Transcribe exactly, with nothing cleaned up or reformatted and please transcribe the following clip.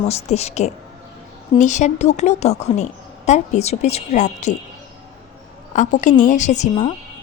মস্তিষ্কে। নিশাত ঢুকলো তখনই, তার পিছু পিছু রাত্রি। আপুকে নিয়ে এসেছি মা।